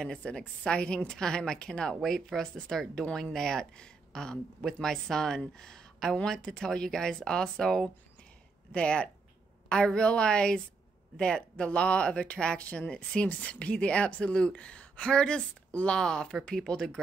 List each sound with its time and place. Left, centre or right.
0.0 s a woman's voice: centre
2.0 s a woman's voice: centre
8.7 s a woman's voice: centre